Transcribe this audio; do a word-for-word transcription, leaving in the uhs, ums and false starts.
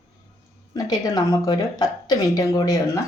എന്നിട്ടിത് നമുക്കൊരു പത്ത് മിനിറ്റും കൂടി ഒന്ന്.